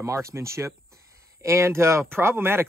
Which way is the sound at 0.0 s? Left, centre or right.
Right.